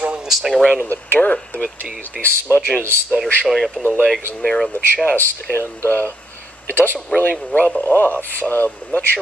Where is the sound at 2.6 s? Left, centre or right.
Left.